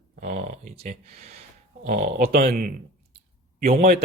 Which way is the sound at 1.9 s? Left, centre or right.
Right.